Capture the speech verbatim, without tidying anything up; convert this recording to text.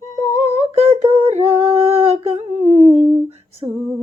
మోగదు రాగం.